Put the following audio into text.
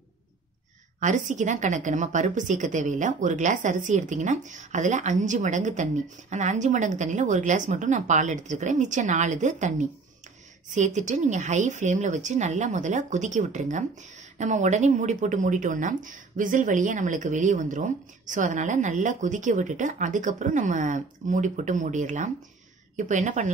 அரிசிக்கு தான் கணக்கு, நம்ம பருப்பு சேர்க்க தேவையில்லை. ஒரு கிளாஸ் அரிசி எடுத்தீங்கன்னா அதில் 5 மடங்கு தண்ணி. அந்த 5 மடங்கு தண்ணியில் ஒரு கிளாஸ் மட்டும் நான் பால் எடுத்துருக்கிறேன், மிச்சம் 4 இது தண்ணி சேர்த்துட்டு நீங்கள் ஹை ஃப்ளேமில் வச்சு நல்லா முதல்ல கொதிக்க விட்டுருங்க. நம்ம உடனே மூடி போட்டு மூடிட்டோம்னா விசில் வழியாக நம்மளுக்கு வெளியே வந்துடும். ஸோ அதனால் நல்லா கொதிக்க விட்டுட்டு அதுக்கப்புறம் நம்ம மூடி போட்டு மூடிடலாம். இப்போ என்ன பண்ணலாம்?